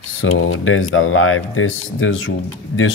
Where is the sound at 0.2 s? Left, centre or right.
Left.